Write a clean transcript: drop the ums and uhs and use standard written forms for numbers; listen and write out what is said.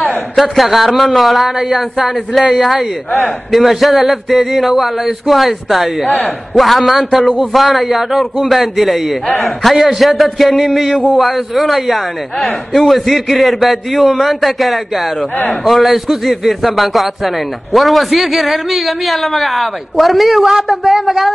Dadka qaar ma noolaanayaan saan isleeyahay, dhimashada lafteediina waa la isku haystaaye. Waxaa maanta lagu faanayaa dhowr kun baan dilaye, ha yeeshee dadkeennii miyigu waa iscunayaane. In wasiirkii reer baadiyuhu maanta kala gaaro oon la isku sii fiirsan baan ka codsanaynaa. War wasiirkii reer miyiga miyaa la magacaabay? War miyigu ha dambeeye magaalada.